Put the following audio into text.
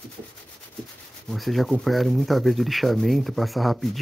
Vocês já acompanharam muita vez o lixamento, passar rapidinho.